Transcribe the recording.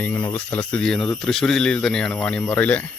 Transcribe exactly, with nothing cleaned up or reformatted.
ഇങ്ങനൊരു സ്ഥലം സ്ഥിതി ചെയ്യുന്നത് തൃശ്ശൂർ ജില്ലയിൽ തന്നെയാണ്, വാണിയമ്പാറയിലെ.